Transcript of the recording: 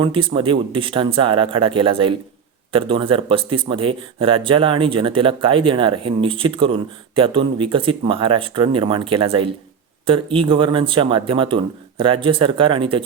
29मध्ये उद्दिष्टांचा आराखडा केला जाईल. तर 2035मध्ये राज्याला आणि जनतेला काय देणार हे निश्चित करून त्यातून विकसित महाराष्ट्र निर्माण केला जाईल. तर ई गव्हर्नन्सच्या माध्यमातून राज्य सरकार आणि त्याची